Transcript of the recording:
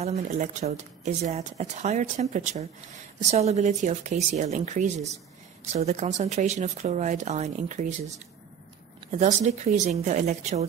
Calomel electrode is that at higher temperature, the solubility of KCl increases, so the concentration of chloride ion increases, thus decreasing the electrode